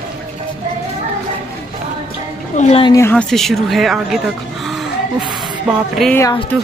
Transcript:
Line यहाँ से शुरू है आगे तक। उफ बाप रे, आज तो।